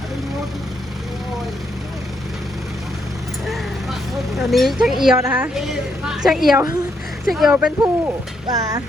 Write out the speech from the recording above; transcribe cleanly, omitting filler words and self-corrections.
ตอนนี้ช่างเอียวนะคะ ช่างเอียว ช่างเอียวเป็นผู้